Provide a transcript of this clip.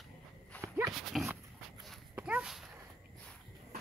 Jump. Jump.